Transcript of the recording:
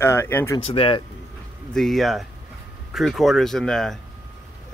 Entrance of the crew quarters and the